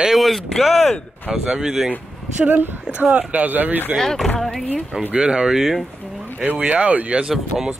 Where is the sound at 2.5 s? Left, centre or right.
Right.